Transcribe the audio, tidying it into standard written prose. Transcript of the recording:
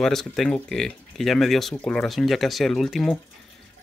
Varios que tengo que ya me dio su coloración ya casi al último.